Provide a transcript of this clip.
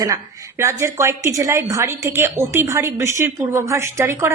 না। রাজ্যের কয়েকটি জেলায় ভারী থেকে অতি ভারী বৃষ্টির পূর্বাভাস জারি করা।